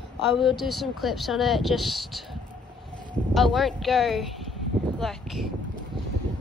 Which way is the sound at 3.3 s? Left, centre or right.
Centre.